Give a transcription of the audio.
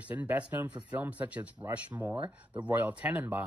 Best known for films such as Rushmore, The Royal Tenenbaums,